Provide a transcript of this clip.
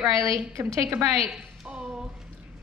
Riley, come take a bite. Oh.